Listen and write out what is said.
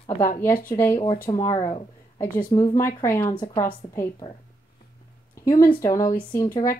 about yesterday or tomorrow. I just move my crayons across the paper. Humans don't always seem to